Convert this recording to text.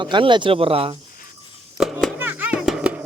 கண்ணில் வச்சிட போடுறான்.